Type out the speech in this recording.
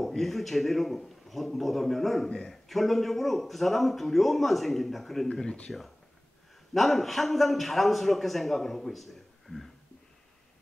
일도 제대로 못하면은 결론적으로 그 사람은 두려움만 생긴다. 그런 얘기. 그렇죠. 나는 항상 자랑스럽게 생각을 하고 있어요.